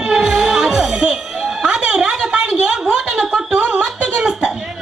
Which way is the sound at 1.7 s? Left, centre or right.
Centre.